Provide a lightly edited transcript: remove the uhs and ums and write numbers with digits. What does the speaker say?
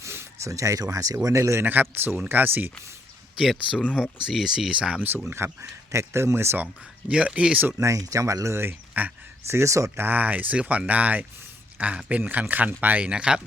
สนใจโทรหาเสี่ยอ้วนได้เลยนะครับ 094 706 4430 ครับ แทรกเตอร์มือ 2 เยอะที่สุดในจังหวัดเลยอ่ะซื้อสดได้ซื้อผ่อนได้ เป็นคันๆไปนะครับ